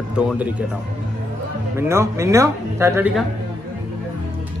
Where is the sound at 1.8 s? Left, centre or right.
Centre.